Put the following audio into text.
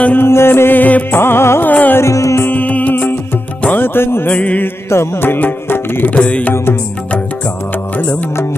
അങ്ങനെ പാരിൽ മതങ്ങൾ തമ്മിൽ ഇടയുന്ന കാലം.